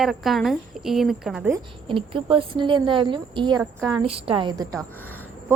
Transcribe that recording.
ഇറക്കമാണ് ഈ നിൽക്കണത്. എനിക്ക് പേഴ്സണലി എന്തായാലും ഈ ഇറക്കമാണ് ഇഷ്ടമായത് കേട്ടോ. അപ്പോൾ.